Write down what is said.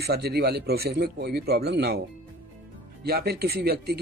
Surgery वाले process में कोई भी प्रॉब्लम ना हो, या फिर किसी व्यक्ति की।